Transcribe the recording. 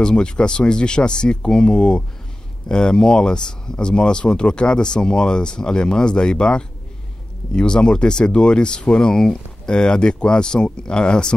As modificações de chassi, como molas. As molas foram trocadas, são molas alemãs da Eibach, e os amortecedores foram adequados, são